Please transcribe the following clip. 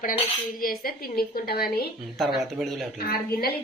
ఎప్పుడైనా స్వీట్ చేస్తే తిన్నిక్కుంటామని. తర్వాత పెడదులే. 6 గిన్నెలు.